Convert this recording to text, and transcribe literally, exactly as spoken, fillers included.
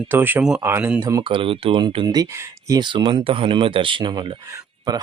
సంతోషము, ఆనందము కలుగుతూ ఉంటుంది ఈ సుమంత హనుమ దర్శనం వల్ల.